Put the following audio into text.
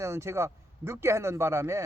제가 늦게 해놓은 바람에.